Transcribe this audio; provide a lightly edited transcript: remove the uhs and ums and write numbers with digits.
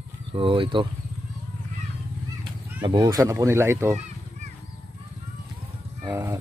So ito, nabuhusan na po nila ito.